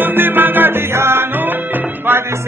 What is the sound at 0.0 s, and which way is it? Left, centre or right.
Music, right.